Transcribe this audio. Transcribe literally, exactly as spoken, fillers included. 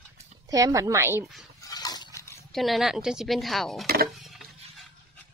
แถมผัดไหม จนอันนั้นจนสิเป็นเถา